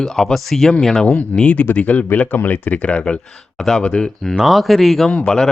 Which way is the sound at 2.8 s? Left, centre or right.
Left.